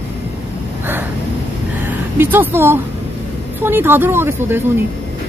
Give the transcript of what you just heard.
미쳤어. 손이 다 들어가겠어, 내 손이.